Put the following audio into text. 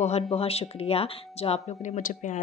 बहुत बहुत शुक्रिया जो आप लोगों ने मुझे प्यार।